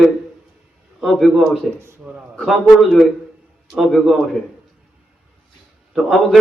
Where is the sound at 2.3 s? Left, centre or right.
Centre.